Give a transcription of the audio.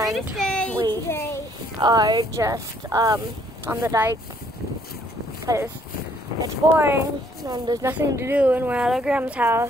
And we are just on the dike because it's boring and there's nothing to do, and we're at our grandma's house.